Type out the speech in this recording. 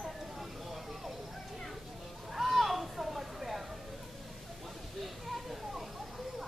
Oh, so much better.